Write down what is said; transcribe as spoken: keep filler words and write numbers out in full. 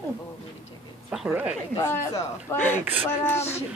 Couple of movie tickets. All right. But, So. Thanks. but, but, um.